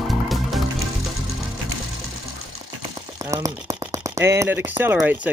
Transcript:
And it accelerates